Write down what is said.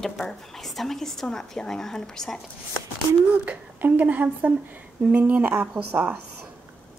To burp. My stomach is still not feeling 100%. And look, I'm gonna have some Minion applesauce.